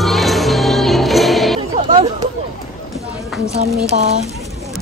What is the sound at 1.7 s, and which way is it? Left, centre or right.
Hubbub, centre.